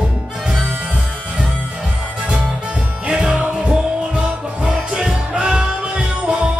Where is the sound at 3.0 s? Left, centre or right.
Right.